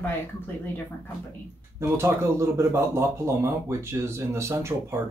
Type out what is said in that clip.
By a completely different company. Then we'll talk a little bit about La Paloma, which is in the central part